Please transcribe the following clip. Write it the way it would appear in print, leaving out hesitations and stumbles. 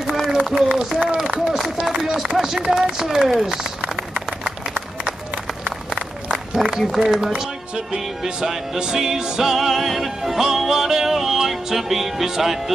Round of applause. They are, of course, the fabulous Passion Dancers. Thank you very much. Like to be beside the seaside. Oh, what I like to be beside the